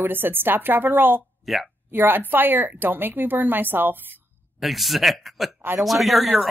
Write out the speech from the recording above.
Would have said, stop, drop, and roll. Yeah. You're on fire. Don't make me burn myself. Exactly. I don't want to burn myself.